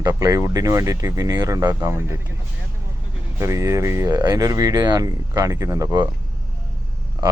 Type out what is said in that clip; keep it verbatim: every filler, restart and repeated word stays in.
പ്ലൈവുഡിന് വേണ്ടിയിട്ട് വിനീർ ഉണ്ടാക്കാൻ വേണ്ടിയിട്ട് ചെറിയ ചെറിയ അതിന്റെ ഒരു വീഡിയോ ഞാൻ കാണിക്കുന്നുണ്ട്. അപ്പോൾ.